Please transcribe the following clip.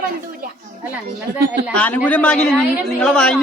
ആനുകൂല്യം വാങ്ങി നിങ്ങളെ വാങ്ങി.